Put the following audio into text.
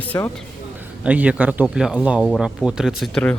Є картопля Лаура по 33.